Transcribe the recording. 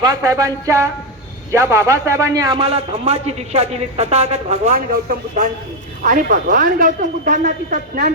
बाबासाहेबांच्या, ज्या बाबासाहेबांनी आम्हाला धम्माची दीक्षा दिली, तथागत भगवान गौतम बुद्धांची, आणि भगवान गौतम बुद्धांना तिथं ज्ञान.